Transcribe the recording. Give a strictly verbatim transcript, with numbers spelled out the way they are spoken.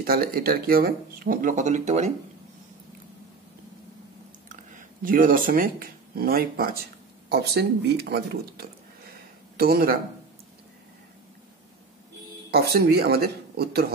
তাহলে এটার কি হবে? সমতুল্য কত লিখতে পারি? জিরো দশমিক নয় পাঁচ, অপশন বি আমাদের উত্তর। তো বন্ধুরা, অপশন বি আমাদের উত্তর।